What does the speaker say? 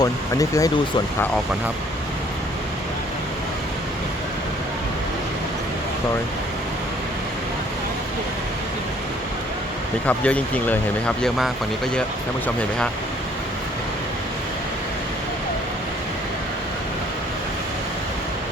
คนอันนี้คือให้ดูส่วนขาออกก่อนครับ Sorry นี่ครับเยอะจริงๆเลยเห็นไหมครับ เยอะมากฝั่งนี้ก็เยอะท่านผู้ชมเห็นไหมฮะ